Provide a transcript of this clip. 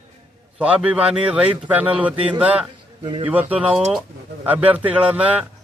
ಸ್ವಾಭಿಮಾನಿ ರೈತ ಪ್ಯಾನಲ್ ವತಿಯಿಂದ ಇವತ್ತು ನಾವು ಅಭ್ಯರ್ಥಿಗಳನ್ನ.